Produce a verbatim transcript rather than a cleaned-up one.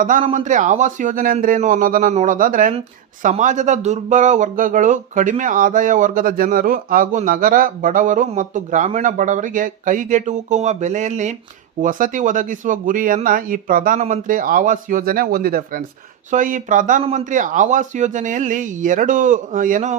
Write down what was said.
ಪ್ರಧಾನಮಂತ್ರಿ ಆವಾಸ್ ಯೋಜನೆ ಅಂದ್ರೇನು ಅನ್ನೋದನ್ನ ನೋಡೋದಾದ್ರೆ, ಸಮಾಜದ ದುರ್ಬಲ ವರ್ಗಗಳು, ಕಡಿಮೆ ಆದಾಯ ವರ್ಗದ ಜನರು ಹಾಗೂ ನಗರ ಬಡವರು ಮತ್ತು ಗ್ರಾಮೀಣ ಬಡವರಿಗೆ ಕೈಗೆಟುಕುವ ಬೆಲೆಯಲ್ಲಿ ವಸತಿ ಒದಗಿಸುವ ಗುರಿಯನ್ನ ಈ ಪ್ರಧಾನಮಂತ್ರಿ ಆವಾಸ್ ಯೋಜನೆ ಹೊಂದಿದೆ ಫ್ರೆಂಡ್ಸ್. ಸೊ ಈ ಪ್ರಧಾನಮಂತ್ರಿ ಆವಾಸ್ ಯೋಜನೆಯಲ್ಲಿ ಎರಡು ಆ, ಏನೋ.